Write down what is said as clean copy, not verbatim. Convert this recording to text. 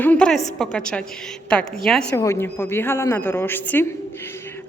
Прес покачать. Так, я сьогодні побігала на дорожці.